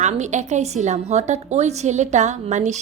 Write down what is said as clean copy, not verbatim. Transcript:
আমি একাই ছিলাম। হঠাৎ ওই ছেলেটা মানে